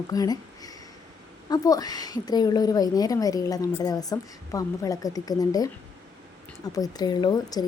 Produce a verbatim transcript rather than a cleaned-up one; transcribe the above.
നോക്കുകയാണ്. അപ്പോൾ ഇത്രയേ ഉള്ളൂ ഒരു വൈകുന്നേരം വരെയുള്ള നമ്മുടെ ദിവസം. അപ്പോൾ അമ്മ വിളക്കത്തിക്കുന്നുണ്ട്. അപ്പോൾ ഇത്രയേ ഉള്ളൂ ചെറിയ.